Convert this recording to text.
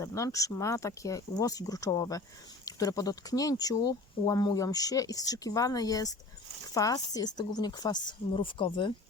Zewnątrz ma takie włoski gruczołowe, które po dotknięciu łamują się i wstrzykiwany jest kwas, jest to głównie kwas mrówkowy.